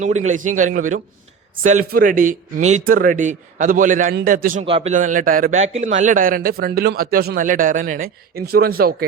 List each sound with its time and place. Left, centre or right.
0.0 s speech: right
4.6 s speech: right